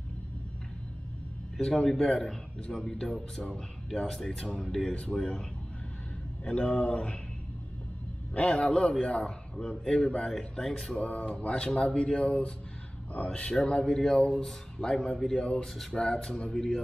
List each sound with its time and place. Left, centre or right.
1.7 s speech: centre
4.9 s speech: left
8.4 s speech: left; by 11.0 s centre
11.0 s speech: left
16.5 s speech: centre